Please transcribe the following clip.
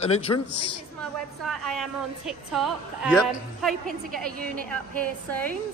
An entrance. This is my website. I am on TikTok. Yep. Hoping to get a unit up here soon.